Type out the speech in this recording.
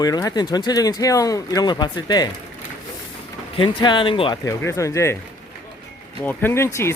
이런 하여튼 전체적인 체형 이런 걸 봤을 때 괜찮은 것 같아요. 그래서 이제 뭐 평균치.